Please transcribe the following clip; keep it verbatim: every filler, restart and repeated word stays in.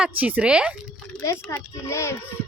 খাচ্ছিস রে? লেস খাচ্ছি, লেস।